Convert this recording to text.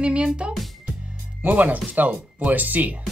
Muy buenas, Gustavo. Pues sí.